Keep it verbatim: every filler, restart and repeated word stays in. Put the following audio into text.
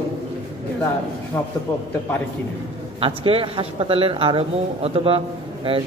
এটা সমাপ্ত করতে পারে কিনা। আজকে হাসপাতালের আরএমও অথবা।